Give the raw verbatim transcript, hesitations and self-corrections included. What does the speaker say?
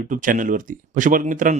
YouTube चॅनलवरती. पशुपालक मित्रांनो.